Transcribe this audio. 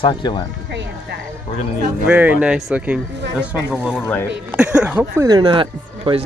Succulent. We're going to need another bucket. Very nice looking. This one's a little ripe. Hopefully they're not poisonous.